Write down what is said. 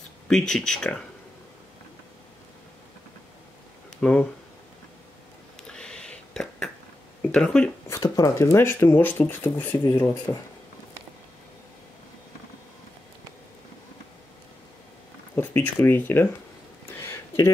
Спичечка. Ну. Так. Дорогой фотоаппарат, я знаю, что ты можешь тут фотографироваться. Вот спичку видите, да? Теперь.